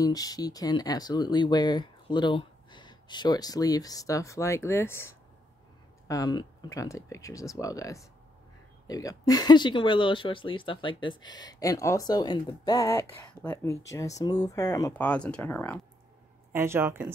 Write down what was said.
She can absolutely wear little short sleeve stuff like this. I'm trying to take pictures as well, guys. There we go. She can wear little short sleeve stuff like this. And also in the back, let me just move her. I'm gonna pause and turn her around. As y'all can